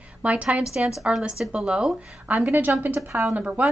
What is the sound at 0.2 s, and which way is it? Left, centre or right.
A woman's voice, centre.